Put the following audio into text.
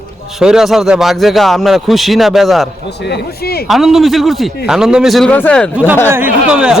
স্বৈরাচার যে বাঘ জেগা, আপনারা খুশি না বেজার? আনন্দ মিছিল করছি। আনন্দ মিছিল করছেন? জুতা লইয়া, জুতা লইয়া।